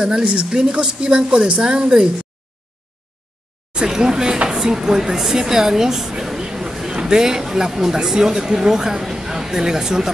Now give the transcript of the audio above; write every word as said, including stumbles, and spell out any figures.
Análisis clínicos y banco de sangre. Se cumple cincuenta y siete años de la fundación de Cruz Roja, Delegación.